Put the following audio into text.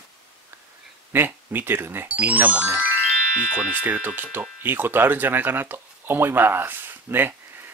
ね、見てるね、みんなもね、いい子にしてるときっといいことあるんじゃないかなと思います。ね。